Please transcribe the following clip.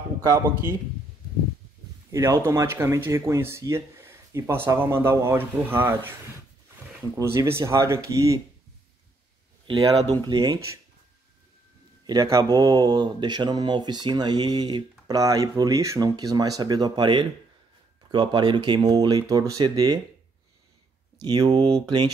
O cabo aqui, ele automaticamente reconhecia e passava a mandar o áudio pro rádio. Inclusive esse rádio aqui, ele era de um cliente, ele acabou deixando numa oficina aí pra ir pro lixo, não quis mais saber do aparelho, porque o aparelho queimou o leitor do CD e o cliente